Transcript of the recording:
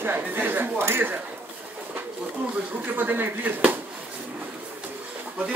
Ближе, ближе. Руки подними, ближе.